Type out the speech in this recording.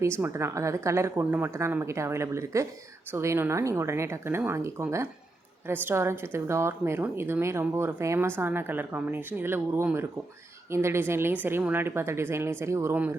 Piece மட்டும் தான், அதாவது கலருக்கு ஒன்று மட்டும் தான் நம்மக்கிட்ட அவைலபிள் இருக்குது. ஸோ வேணும்னா நீங்கள் உடனே டக்குன்னு வாங்கிக்கோங்க. Restaurant with dark maroon, இதுவுமே ரொம்ப ஒரு ஃபேமஸான கலர் காம்பினேஷன். இதில் உருவம் இருக்கும். இந்த டிசைன்லேயும் சரி, முன்னாடி பார்த்த டிசைன்லேயும் சரி உருவம் இருக்கும்.